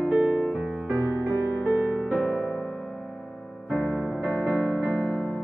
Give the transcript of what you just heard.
(no speech)